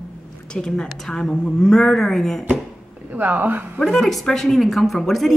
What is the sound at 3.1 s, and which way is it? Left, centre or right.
Speech, right.